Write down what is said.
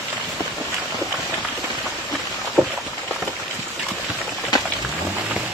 (no speech)